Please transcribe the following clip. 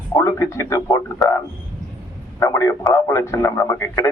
குலுக்கு சீட்டு போட்டுத்தான் நம்முடைய பலாப்பழ சின்னம் நமக்கு.